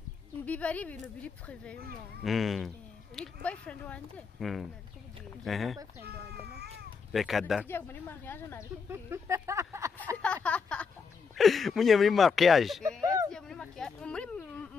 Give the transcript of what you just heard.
Biba ari ibintu biri privé y'umuntu. Uri boyfriend wanjye nabikubwira. Boyfriend wanjye no. Reka da. Tugiye muri mariage nabikubwira. Mugiye muri mariage? Tugiye muri mariage, muri.